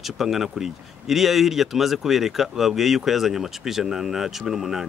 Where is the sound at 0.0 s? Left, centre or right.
Centre.